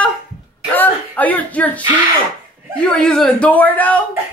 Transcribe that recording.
Oh, you're cheating. You were using a door though?